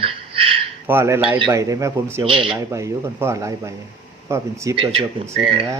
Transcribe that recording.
พ่อหลายๆใบได้ไหมผมเสียไว้หลายใบอยู่กันพ่อหลายใบพ่อเป็น10ก็เสียเป็น10แล้ว